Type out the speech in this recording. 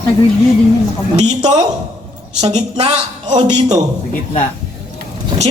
Nag-review din yun ako. Dito, sa gitna, o dito? Sa gitna.